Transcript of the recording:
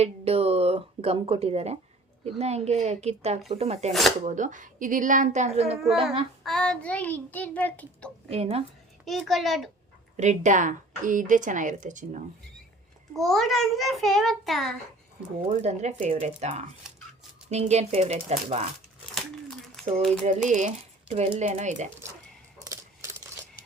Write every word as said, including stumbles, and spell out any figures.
Red gum ಕೊಟ್ಟಿದ್ದಾರೆ. ಇದನ್ನ ಹಿಂಗೆ ಕಿತ್ತಾಕ್ಬಿಟ್ಟು ಮತ್ತೆ ಅಂಟಿಸ್ಕೋಬೋದು. ಇದಿಲ್ಲ ಅಂತ ಅಂದ್ರೂ ಕೂಡ. ಹಾಂ. ಆದ್ರೆ ಇದ್ದಿರ್ಬೇಕಿತ್ತು. ಏನು? ಈ ಕಲರ್. ರೆಡ್ಡಾ? ಇದೇ ಚೆನ್ನಾಗಿರುತ್ತೆ ಚಿನ್ನು. ಗೋಲ್ಡ್ ಅಂದ್ರೆ ಫೇವರೇಟಾ? ಗೋಲ್ಡ್ ಅಂದರೆ ಫೇವ್ರೇಟಾ? ನಿಂಗೇನು ಫೇವ್ರೇಟ್ ಅಲ್ವಾ? ಸೊ ಇದರಲ್ಲಿ ಟ್ವೆಲ್ ಏನೋ ಇದೆ.